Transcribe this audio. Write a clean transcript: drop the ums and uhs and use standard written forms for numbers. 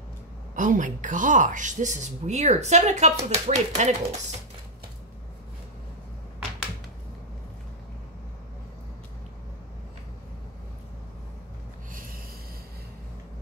Oh my gosh, this is weird. Seven of Cups with the Three of Pentacles.